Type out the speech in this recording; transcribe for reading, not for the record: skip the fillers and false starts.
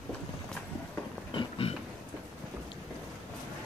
(no speech)